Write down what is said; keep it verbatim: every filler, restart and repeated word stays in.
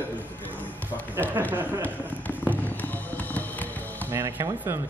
Man, I can't wait for them to.